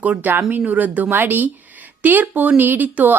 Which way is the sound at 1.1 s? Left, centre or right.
Right.